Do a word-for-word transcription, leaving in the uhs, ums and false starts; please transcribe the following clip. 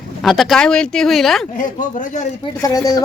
आता काय होईल ते होईल हा. हे खोबरं ज्वारीचं पीठ सगळ्या.